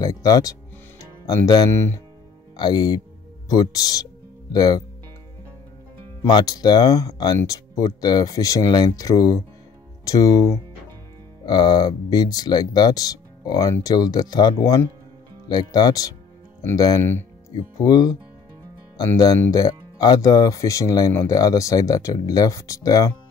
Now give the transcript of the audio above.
Like that. And then I put the mat there and put the fishing line through two beads like that until the third one, like that. And then you pull, and then the other fishing line on the other side that I left there.